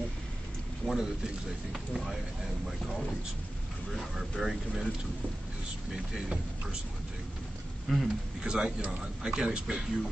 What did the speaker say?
One of the things I think I and my colleagues are very committed to is maintaining personal integrity. Because I can't expect you.